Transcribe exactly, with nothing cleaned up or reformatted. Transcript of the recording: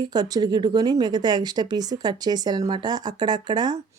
ఖర్చులు గిట్టుకొని మిగతా ఎక్స్ట్రా పీసు కట్ చేసేయాలన్నమాట. అక్కడక్కడ.